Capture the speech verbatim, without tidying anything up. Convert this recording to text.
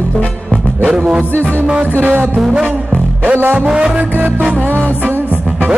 Hermosísima criatura, el amor que tú me haces.